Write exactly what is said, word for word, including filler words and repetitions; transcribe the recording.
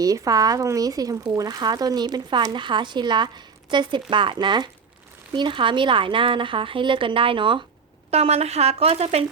ฟ้าตรงนี้สีชมพูนะคะ ตัวนี้เป็นฟันนะคะ ชิ้นละ เจ็ดสิบ บาทนะ นี่นะคะมีหลายหน้านะคะ ให้เลือกกันได้เนาะ ต่อมานะคะก็จะเป็น